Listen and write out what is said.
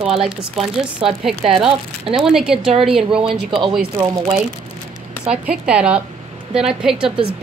So I like the sponges, so I picked that up. And then when they get dirty and ruined, you can always throw them away. So I picked that up. Then I picked up this